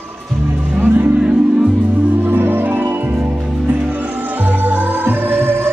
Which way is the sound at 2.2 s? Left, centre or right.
Right.